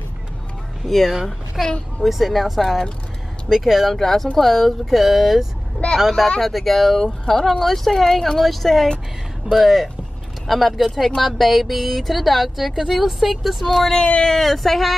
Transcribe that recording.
Yeah. Hey. We sitting outside because I'm drying some clothes because I'm about to have to go. Hold on, I'm gonna let you say hey. I'm gonna let you say hey. But I'm about to go take my baby to the doctor because he was sick this morning. Say hey.